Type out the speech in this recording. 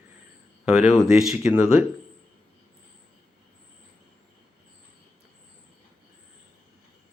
അവർ ഉദ്ദേശിക്കുന്നത്.